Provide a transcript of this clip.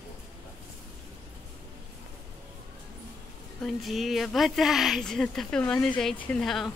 Bom dia, boa tarde. Não tô filmando gente, não.